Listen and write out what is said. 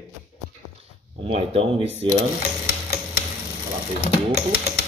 Vamos lá, então, iniciando. Olha lá, fez duplo.